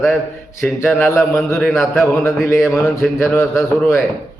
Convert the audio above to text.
सिंचनाला मंजुरी नाथाभाऊनं दिली आहे म्हणून सिंचन व्यवस्था सुरू आहे.